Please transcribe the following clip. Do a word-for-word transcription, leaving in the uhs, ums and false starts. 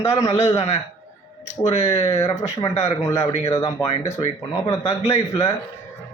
வந்தாலும் நல்லது தானே, ஒரு ரெஃப்ரெஷ்மெண்ட்டாக இருக்கும்ல அப்படிங்கிறது தான் point. So wait பண்ணுவோம். அப்புறம் தக் லைஃப்பில்.